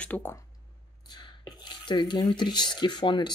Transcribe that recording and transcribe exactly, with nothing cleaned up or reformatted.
Штуку. Какие-то геометрические фоны.